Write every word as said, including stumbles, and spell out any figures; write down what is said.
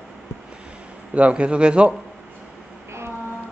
그 다음 계속해서. 어,